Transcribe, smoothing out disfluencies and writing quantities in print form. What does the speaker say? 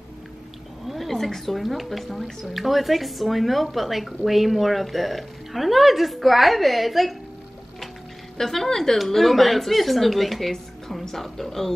Oh. It's like soy milk, but it's not like soy milk. Oh, it's like soy milk, but like way more of the, I don't know how to describe it. It's like definitely the little bit of the sundubu taste comes out though, a